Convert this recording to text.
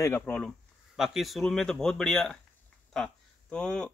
रहेगा प्रॉब्लम। बाकी शुरू में तो बहुत बढ़िया था। तो।